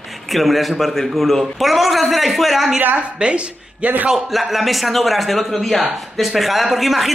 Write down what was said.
Que la mulher se parte el culo. Pues lo vamos a hacer ahí fuera, mirad, ¿veis? Ya he dejado la mesa en obras del otro día despejada, porque imagínate.